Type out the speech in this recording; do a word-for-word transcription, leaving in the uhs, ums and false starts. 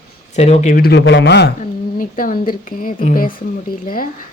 சரி, ஓகே, வீட்டுக்குள்ளே போகலாமா? இன்னைக்கு தான் வந்திருக்கேன், எதுவும் பேச முடியல.